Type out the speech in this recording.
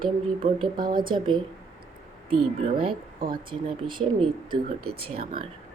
রিপোর্টে পাওয়া যাবে তীব্র এক অচেনা বিষে মৃত্যু ঘটেছে আমার।